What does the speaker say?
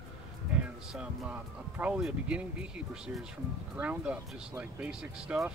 And some probably a beginning beekeeper series from ground up, just like basic stuff.